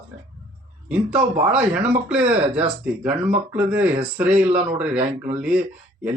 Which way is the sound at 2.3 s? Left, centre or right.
Right.